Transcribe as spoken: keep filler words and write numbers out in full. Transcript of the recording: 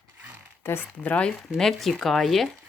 Тест-драйв не втікає.